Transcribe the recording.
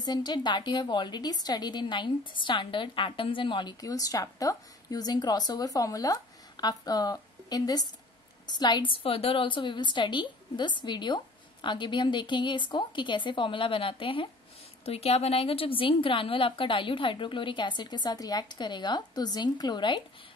Isn't it that you have already studied in 9th standard atoms and molecules chapter using crossover formula. In this slides further also we will study this video. आगे भी हम देखेंगे इसको कि कैसे formula बनाते हैं। तो ये क्या बनाएगा, जब जिंक ग्रैनुअल आपका dilute hydrochloric acid के साथ रिएक्ट करेगा तो जिंक क्लोराइड।